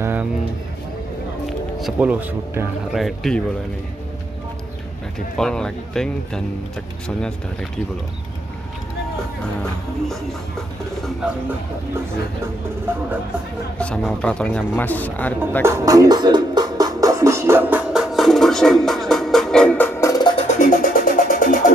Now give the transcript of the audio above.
Jam 10 sudah ready bolo ini. Ready pol, lighting dan cek soundnya sudah ready bolo. Nah, sama operatornya Mas Arif Tek. Diesel Official Sumber Sewu N T.